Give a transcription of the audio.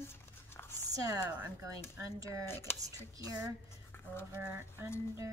So I'm going under, it gets trickier, over, under.